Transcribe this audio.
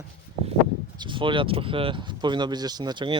Folia trochę powinna być jeszcze naciągnięta.